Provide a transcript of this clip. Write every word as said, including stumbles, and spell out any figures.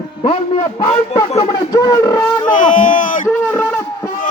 বল নিয়ে পাল্টা আক্রমণে জুয়েল রানা, জুয়েল রানা।